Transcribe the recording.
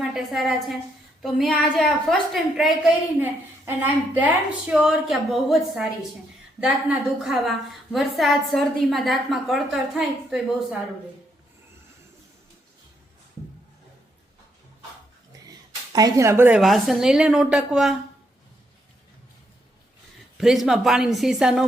માટે સારા છે. તો મેં આજે આ first time try કરીને and I am damn sure કે આ બહુ જ સારી છે. દાંતના દુખાવા, વરસાદ, શરદીમાં દાંતમાં કળતર થાય તો એ બહુ સારું રહે. અહીંથી ના બધા વાસણ લઈ લે ને ઉટકવા. ફ્રીજમાં પાણીની સીસા ન.